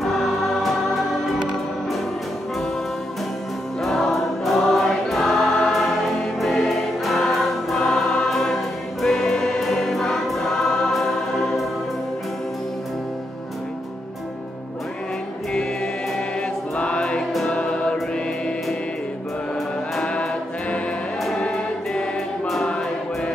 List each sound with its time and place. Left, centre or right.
0.6 s music: centre
3.8 s choir: centre
16.7 s music: centre
21.4 s music: centre